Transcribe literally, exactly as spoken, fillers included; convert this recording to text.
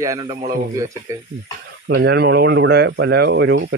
ചെയ്യാനുണ്ട് മുളക് ഉപയോഗിച്ചിട്ട്? അല്ല, ഞാൻ മുളക് കൊണ്ട് ഇവിടെ പല ഒരു.